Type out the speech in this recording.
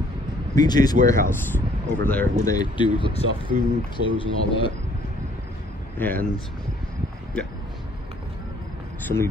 BJ's Warehouse over there where they do sell food, clothes, and all that. And yeah, so many.